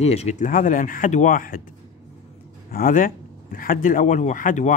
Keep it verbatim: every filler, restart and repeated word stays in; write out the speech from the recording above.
ليش؟ قلت له هذا لأن حد واحد، هذا الحد الأول هو حد واحد.